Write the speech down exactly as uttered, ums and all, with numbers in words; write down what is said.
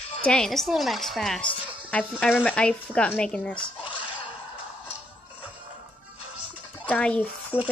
Dang, this Little Mac's fast. I, I remember I forgot making this. Die, you flippin'